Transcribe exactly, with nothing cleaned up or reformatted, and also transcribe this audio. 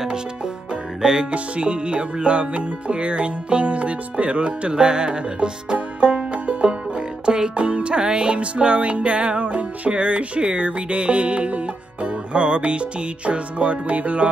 A legacy of love and care and things that's built to last. We're taking time, slowing down, and cherish every day. Old hobbies teach us what we've lost.